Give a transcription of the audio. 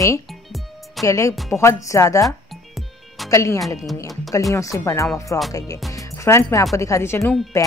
में कह ले बहुत ज़्यादा कलियां लगी हुई हैं, कलियों से बना हुआ फ्रॉक है ये। फ्रंट में आपको दिखा दी चलूँ, बैक।